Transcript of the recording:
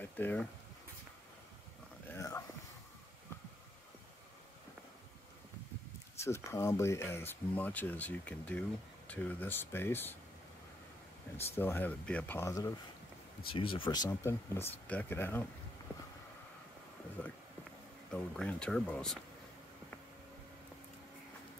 Right there. Oh, yeah. This is probably as much as you can do to this space and still have it be a positive. Let's use it for something. Let's deck it out. There's like old Grand Turbos.